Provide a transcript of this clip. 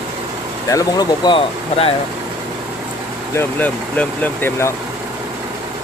แต่ระบบก็พอได้ครับ เริ่มเต็มแล้ว